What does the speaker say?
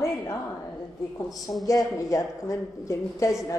Là, des conditions de guerre, mais il y a quand même une thèse là.